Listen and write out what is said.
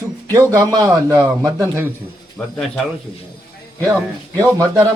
કેવું ગામમાં મતદાન થયું છે? મતદાન સારું છે સાહેબ. કે કેવો મતદાર?